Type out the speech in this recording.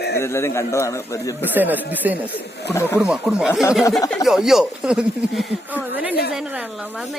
ഇവരെല്ലാരും കണ്ടതാണ്, പരിചയപ്പെട്ടത്. ഡിസൈനേഴ്സ്, ഡിസൈനേഴ്സ്, കുടുംബ കുടുംബ കുടുംബ, യോ യോ. ഓ, ഇവനും ഡിസൈനർ ആണല്ലോ, മറന്നു.